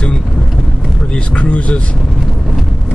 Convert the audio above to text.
Soon for these cruises.